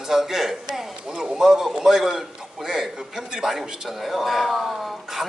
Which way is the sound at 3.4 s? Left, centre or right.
Centre.